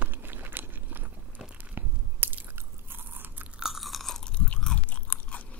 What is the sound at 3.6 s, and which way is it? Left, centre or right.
Chewing, centre.